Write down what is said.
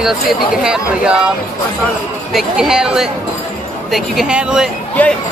Gonna see if he can handle it, you all. Think you can handle it? Think you can handle it? Yeah.